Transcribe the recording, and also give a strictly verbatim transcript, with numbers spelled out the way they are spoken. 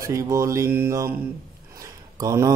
Shivalingam. Kanak.